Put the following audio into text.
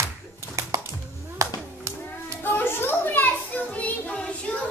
Bonjour la souris, bonjour.